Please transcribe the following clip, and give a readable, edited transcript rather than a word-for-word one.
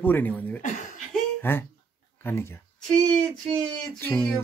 पूरी नहीं होनी हैं? कहानी क्या? छी छी छी।